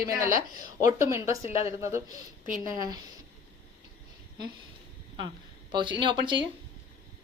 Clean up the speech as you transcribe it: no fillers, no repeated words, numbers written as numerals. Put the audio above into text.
എന്നല്ല, ഒട്ടും ഇൻട്രസ്റ്റ് ഇല്ലാതിരുന്നത്. പിന്നെ ആ പൗച്ച് ഇനി ഓപ്പൺ ചെയ്യും.